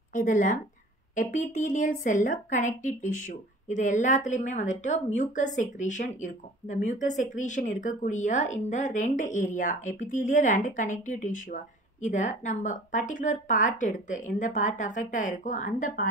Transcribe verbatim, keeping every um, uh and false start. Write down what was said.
இதில் எபித்தீலியல் செல்ல connective tissue இது எல்லாத்துலேயுமே வந்துட்டு மியூக்கஸ் செக்ரீஷன் இருக்கும். இந்த மியூக்கஸ் செக்ரீஷன் இருக்கக்கூடிய இந்த ரெண்டு area, epithelial and connective டிஷ்யூவா, இதை நம்ம பர்டிகுலர் பார்ட் எடுத்து எந்த பார்ட் அஃபெக்ட் ஆகிருக்கோ அந்த பார்ட்.